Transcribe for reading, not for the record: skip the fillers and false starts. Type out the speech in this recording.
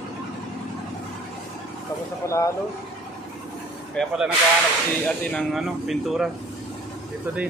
Tapos na pala halos. Kaya pala naghahanap si ate ng ano, pintura. Dito din.